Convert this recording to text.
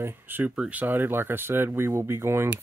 Super excited. Like I said, we will be going